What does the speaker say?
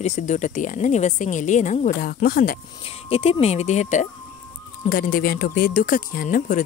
පිරිසිදුවට තියන්න. නිවසෙන් එළිය නම් ගොඩාක්ම හොඳයි. ඉතින් මේ විදිහට ගණි දෙවියන්ට ඔබේ දුක කියන්න පුරුදු.